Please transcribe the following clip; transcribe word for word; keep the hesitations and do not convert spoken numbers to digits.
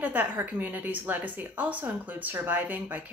That her community's legacy also includes surviving.